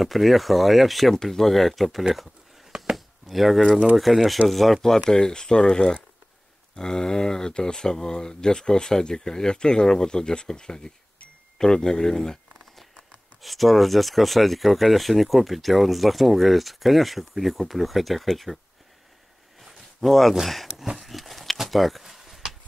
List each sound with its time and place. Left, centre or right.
0.0 s speech: centre
1.1 s speech: centre
2.1 s a sound: centre
3.3 s speech: centre
4.8 s speech: centre
13.4 s speech: centre
20.0 s speech: centre
21.0 s a sound: centre